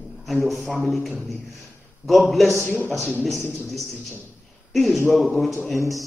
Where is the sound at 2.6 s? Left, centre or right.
Right.